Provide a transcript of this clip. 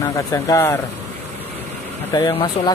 Angkat jangkar. Ada yang masuk lagi.